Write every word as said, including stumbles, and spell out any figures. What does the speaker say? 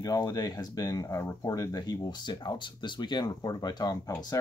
Golladay has been uh, reported that he will sit out this weekend, reported by Tom Pelissero.